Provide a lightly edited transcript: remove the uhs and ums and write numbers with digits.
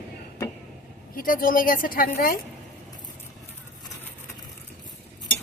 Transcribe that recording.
ঘিটা জমে গেছে ঠান্ডায়।